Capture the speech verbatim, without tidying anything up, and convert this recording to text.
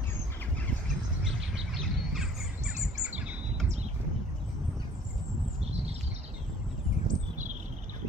(no speech)